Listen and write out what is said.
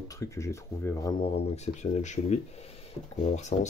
Truc que j'ai trouvé vraiment vraiment exceptionnel chez lui. On va voir ça.